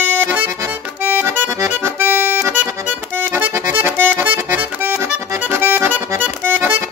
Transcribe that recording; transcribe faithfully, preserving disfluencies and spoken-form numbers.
(no speech)